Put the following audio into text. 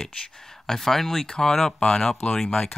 I finally caught up on uploading my